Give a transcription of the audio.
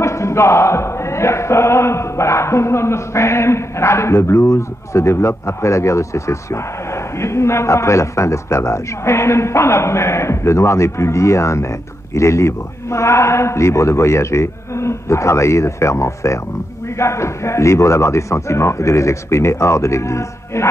Christian God. Yes, sir, but I don't understand and I didn't. Le blues se développe après la guerre de sécession, après la fin de l'esclavage. Le noir n'est plus lié à un maître, il est libre. Libre de voyager, de travailler de ferme en ferme. Libre d'avoir des sentiments et de les exprimer hors de l'église.